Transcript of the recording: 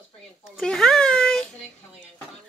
Say hi.